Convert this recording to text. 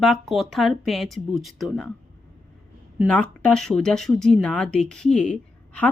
বা কথার পেঁচ বুঝত না। নাকটা সোজাসুজি না দেখিয়ে।